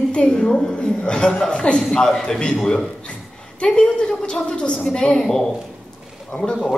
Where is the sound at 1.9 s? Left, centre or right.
Centre.